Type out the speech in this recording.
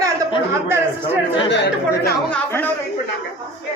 அந்த சிஸ்டர் தட்டு போடணும்னு அவங்க half an hour wait பண்ணாங்க.